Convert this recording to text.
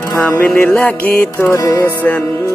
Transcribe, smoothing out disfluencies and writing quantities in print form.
हमें लगी तोरे सन।